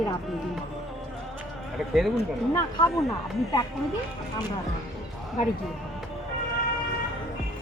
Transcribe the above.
আপনি দিন। একটা খেয়ে দেখুন কেন? না, খাবো না, আপনি প্যাক করে দিন, আমরা বাড়ি গিয়ে খাবো।